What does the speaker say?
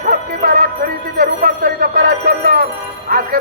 Shopkeeper অর্থনীতিতে রূপান্তরিত করার জন্য আজকে।